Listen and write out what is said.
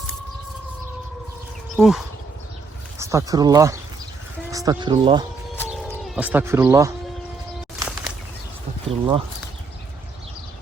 উহ, আস্তাগফিরুল্লাহ, আস্তাগফিরুল্লাহ, আস্তাগফিরুল্লাহ, আস্তাগফিরুল্লাহ।